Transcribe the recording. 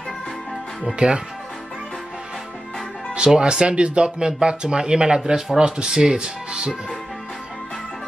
Okay. So I send this document back to my email address for us to see it. So,